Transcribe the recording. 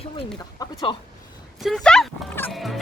휴무입니다. 아, 그쵸? 진짜?